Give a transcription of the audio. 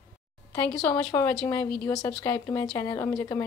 Thank you so much for watching my video. Subscribe to my channel और मुझे comment.